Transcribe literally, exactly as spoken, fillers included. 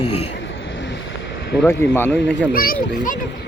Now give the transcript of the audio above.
ওরা কি মানুষ নাকি অন্য কিছু দেখি।